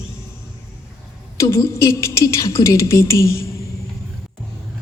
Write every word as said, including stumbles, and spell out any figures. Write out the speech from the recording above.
তবু একটি ঠাকুরের বেদি।